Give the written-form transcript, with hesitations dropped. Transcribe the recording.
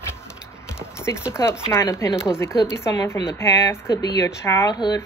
Six of Cups, Nine of Pentacles. It could be someone from the past, could be your childhood.